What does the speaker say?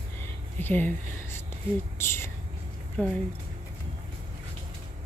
एक है stitch right.